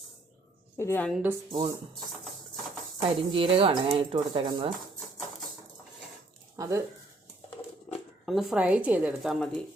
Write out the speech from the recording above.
ഒരു 2 സ്പൂൺ കരിഞ്ജീരകമാണ് ഞാൻ ഇട്ട് കൊടുത്തേക്കുന്നത്. അത് ഒന്ന് ഫ്രൈ ചെയ്തെടുത്താൽ മതി.